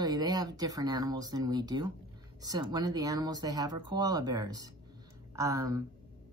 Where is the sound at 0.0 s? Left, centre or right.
Centre.